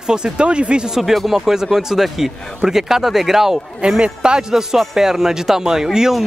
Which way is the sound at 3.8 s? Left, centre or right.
Right.